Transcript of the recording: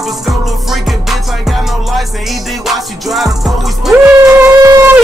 Go little freaking bitch, ain't got no license. ED, why she drive the boat? We Woo!